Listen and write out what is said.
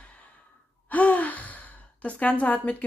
Das Ganze hat mit